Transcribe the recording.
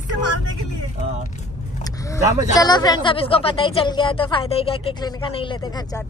मारने के लिए। चलो फ्रेंड्स, अब इसको पता ही चल गया तो फायदा ही क्या केक लेने का, नहीं लेते, घर जाते।